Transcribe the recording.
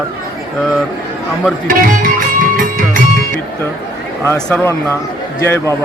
तर अमरतिथी निमित्त सर्वांना जय बाबा.